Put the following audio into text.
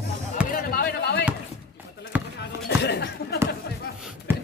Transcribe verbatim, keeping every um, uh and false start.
Bawi na, nabawi, nabawi.